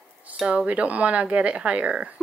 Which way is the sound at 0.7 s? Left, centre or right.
Right.